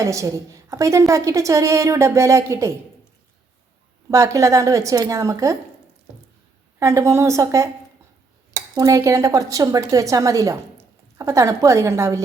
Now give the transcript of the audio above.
ശരി. അപ്പോൾ ഇതുണ്ടാക്കിയിട്ട് ചെറിയൊരു ഡബ്ബയിലാക്കിയിട്ടേ ബാക്കിയുള്ളതാണ്ട് വെച്ച് കഴിഞ്ഞാൽ നമുക്ക് 2-3 ദിവസമൊക്കെ ഊണ് കഴിക്കുന്നതിന്റെ കുറച്ച് മുമ്പെടുത്ത് വെച്ചാൽ മതിയല്ലോ. അപ്പോൾ തണുപ്പും അധികം ഉണ്ടാവില്ല.